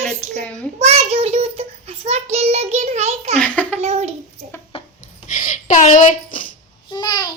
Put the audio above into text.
काय मी? वाजवली होतं, असं वाटलं लगीन आहे का नवरीचं. टाळवय. नाही.